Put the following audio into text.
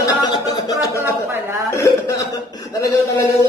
Prank lang pala. Talaga.